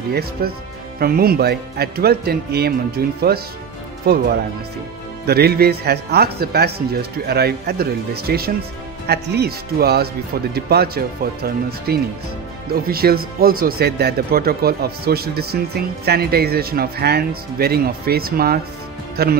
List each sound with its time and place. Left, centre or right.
0.1 s speech: right